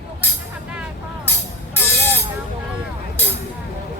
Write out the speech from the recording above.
ทำได้พ่อ